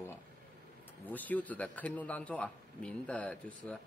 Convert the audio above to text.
无休止的坑洞当中啊，免得就是。